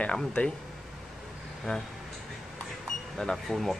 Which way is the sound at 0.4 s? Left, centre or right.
Left.